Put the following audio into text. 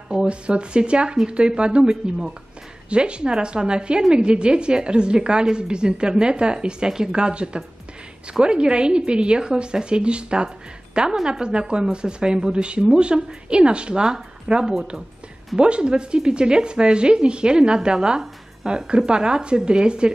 О соцсетях никто и подумать не мог. Женщина росла на ферме, где дети развлекались без интернета и всяких гаджетов. Вскоре героиня переехала в соседний штат. Там она познакомилась со своим будущим мужем и нашла работу. Больше 25 лет своей жизни Хелен отдала корпорации Dresser.